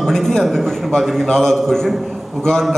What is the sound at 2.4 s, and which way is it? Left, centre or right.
Speech, centre.